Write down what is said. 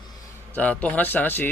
자, 또 하나씩 하나씩.